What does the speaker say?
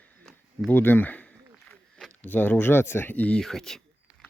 Будемо загружатися і їхати.